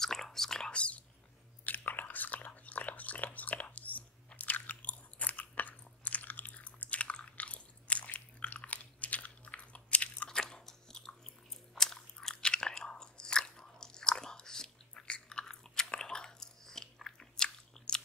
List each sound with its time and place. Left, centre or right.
0.0 s whispering: centre
1.7 s biting: left
10.3 s biting: centre